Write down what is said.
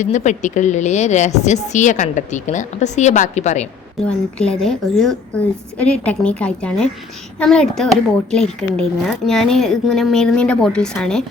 മരുന്ന് പെട്ടിക്കുള്ളിലെ രഹസ്യം സിയ കണ്ടെത്തിക്കണ്. അപ്പോൾ സിയ ബാക്കി പറയും. വന്നിട്ടുള്ളത് ഒരു ടെക്നിക്കായിട്ടാണ്. നമ്മളടുത്ത് ഒരു ബോട്ടിൽ ഇരിക്കുന്നുണ്ടായിരുന്നു. ഞാൻ ഇങ്ങനെ മരുന്നിന്റെ ബോട്ടിൽസാണ്.